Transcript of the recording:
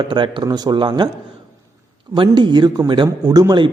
டிராக்டர்னு சொல்லாங்க. வண்டி இருக்கும் இடம் உடுமலை.